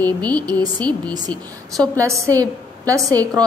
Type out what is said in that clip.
AB, AC, BC. So plus A cross.